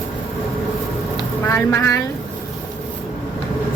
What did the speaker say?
Mahal-mahal.